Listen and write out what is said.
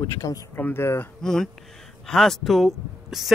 Which comes from the moon, has to